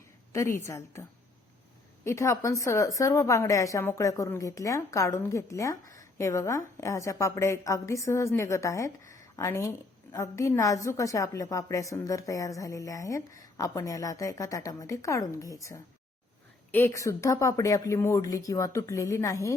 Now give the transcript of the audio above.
तरी चालतं. इथं आपण सर्व बांगड्या अशा मोकळ्या करून घेतल्या, काढून घेतल्या. हे बघा, ह्या पापड्या अगदी सहज निघत आहेत आणि अगदी नाजूक अशा आपल्या पापड्या सुंदर तयार झालेल्या आहेत. आपण याला आता एका ताटामध्ये काढून घ्यायचं. एक सुद्धा पापडी आपली मोडली किंवा तुटलेली नाही.